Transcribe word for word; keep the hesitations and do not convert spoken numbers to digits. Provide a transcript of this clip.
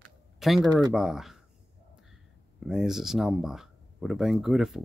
Kangaroo bar. And there's its number. Would have been good if it